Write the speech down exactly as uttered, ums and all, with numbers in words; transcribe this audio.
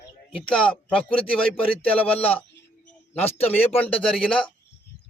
ఇట్లా ప్రకృతి వైపరీత్యాల వల్ల నష్టం ఏ పంట జరిగినా.